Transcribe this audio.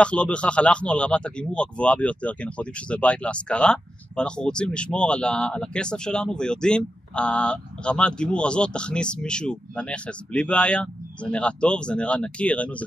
לא בהכרח הלכנו על רמת הגימור הגבוהה ביותר, כי אנחנו יודעים שזה בית להשכרה, ואנחנו רוצים לשמור על הכסף שלנו ויודעים, הרמת גימור הזאת תכניס מישהו לנכס בלי בעיה, זה נראה טוב, זה נראה נקי, ראינו את זה.